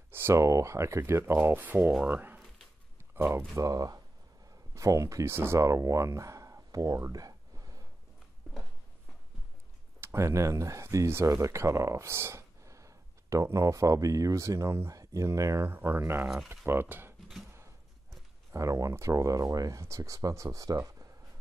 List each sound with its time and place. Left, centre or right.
0.1 s speech: right
3.5 s speech: right
9.9 s speech: right
15.7 s speech: right
18.5 s speech: right